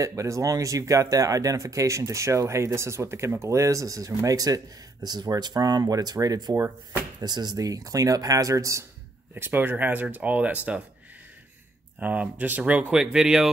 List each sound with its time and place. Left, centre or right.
0.0 s speech: right
5.0 s speech: right
7.2 s speech: right
9.3 s speech: right
12.0 s speech: right